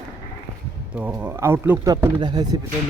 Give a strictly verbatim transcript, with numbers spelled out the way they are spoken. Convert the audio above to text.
তো আউটলুকটা আপনাদের দেখাইছি, ভিতরে।